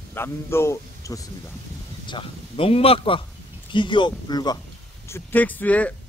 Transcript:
남도 좋습니다. 자, 농막과 비교 불가. 주택수의